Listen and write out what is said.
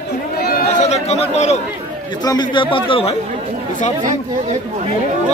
ऐसा धक्का मत मारो, इतना मिसबिहेव मत करो भाई, हिसाब से।